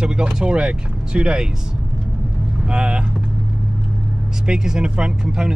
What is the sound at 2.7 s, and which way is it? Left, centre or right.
Speech, centre.